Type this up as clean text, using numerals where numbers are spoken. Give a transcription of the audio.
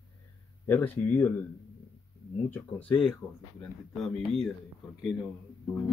He recibido muchos consejos durante toda mi vida de por qué no.